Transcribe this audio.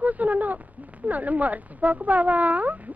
కూర్చున్నావు. నన్ను మర్చిపోకు బావా.